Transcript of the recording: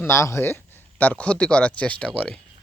না হয়ে তার ক্ষতি করার চেষ্টা করে।